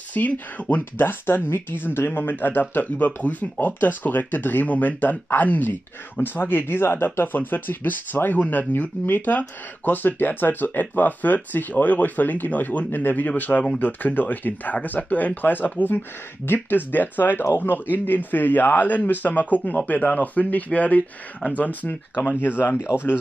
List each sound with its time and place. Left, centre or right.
0.1 s speech: left
7.2 s speech: left
22.8 s speech: right